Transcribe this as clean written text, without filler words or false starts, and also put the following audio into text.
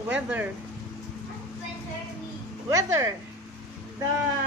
Weather. Weather. The